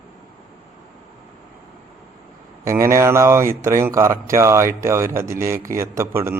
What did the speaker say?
എങ്ങനെയാണോ ഇത്രയും കറക്റ്റായിട്ട് അവരതിലേക്ക് എത്തപ്പെടുന്നത്.